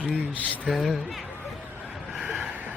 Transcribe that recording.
İşte.